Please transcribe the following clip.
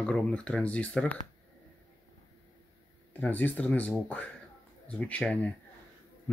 Огромных транзисторах. Транзисторный звук, звучание.